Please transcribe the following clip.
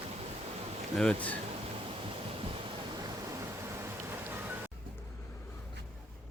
Evet.